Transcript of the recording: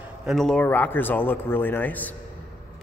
And the lower rockers all look really nice.